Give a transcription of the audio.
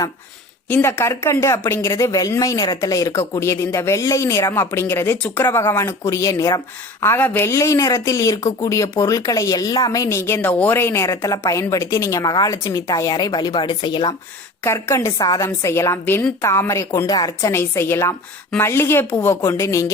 இந்த கற்கண்டு அப்படிங்கிறது வெண்மை நிறத்துல இருக்கக்கூடியது. இந்த வெள்ளை நிறம் அப்படிங்கிறது சுக்கிர பகவானுக்குரிய நிறம். ஆக வெள்ளை நிறத்தில் இருக்கக்கூடிய பொருட்களை எல்லாமே நீங்க இந்த ஓரை நேரத்துல பயன்படுத்தி நீங்க மகாலட்சுமி தாயாரை வழிபாடு செய்யலாம். கற்கண்டு சாதம் செய்யலாம். வெண் தாமரை கொண்டு அர்ச்சனை செய்யலாம். மல்லிகை பூவை கொண்டு நீங்க